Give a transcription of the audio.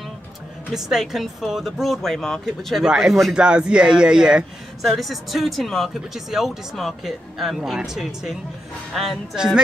Mistaken for the Broadway market, which everybody does. Yeah. So this is Tooting Market, which is the oldest market in Tooting, and she's